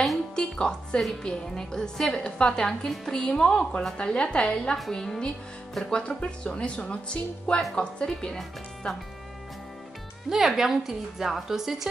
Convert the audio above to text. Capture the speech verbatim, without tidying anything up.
venti cozze ripiene. Se fate anche il primo con la tagliatella, quindi per quattro persone sono cinque cozze ripiene a testa. Noi abbiamo utilizzato seicento.